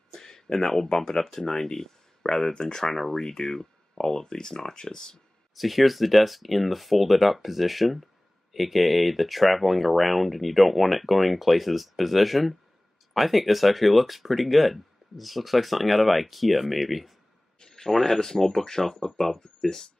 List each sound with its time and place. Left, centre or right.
0.1 s speech: centre
5.6 s speech: centre
17.6 s a sound: centre
17.9 s speech: centre